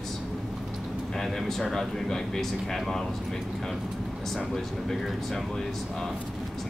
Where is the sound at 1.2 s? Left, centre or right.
Centre.